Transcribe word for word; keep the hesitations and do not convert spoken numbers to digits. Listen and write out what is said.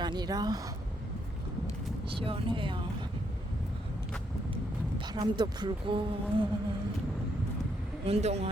아니라 시원해요. 바람도 불고 운동.